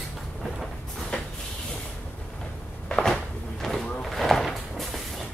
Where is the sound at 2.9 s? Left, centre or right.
Centre.